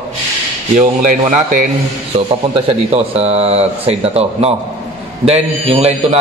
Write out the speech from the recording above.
Yung line 1 natin, so papunta siya dito sa side na to, no? Then, yung line 2.